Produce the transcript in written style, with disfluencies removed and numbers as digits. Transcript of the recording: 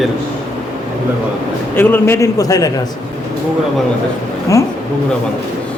এগুলো বানানো হয়। এগুলোর মেড ইন কোথায় লেখা আছে? বগুড়া বাংলাদেশ। হুম? বগুড়া বাংলাদেশ।